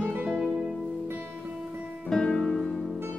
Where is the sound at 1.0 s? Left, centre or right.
Right.